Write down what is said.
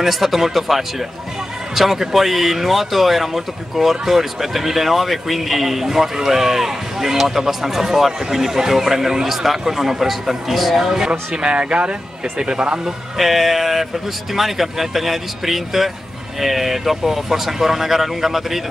Non è stato molto facile. Diciamo che poi il nuoto era molto più corto rispetto ai 1900, quindi il nuoto dove io nuoto abbastanza forte, quindi potevo prendere un distacco, non ho preso tantissimo. Prossime gare che stai preparando? Per 2 settimane i campionati italiani di sprint, e dopo forse ancora una gara lunga a Madrid.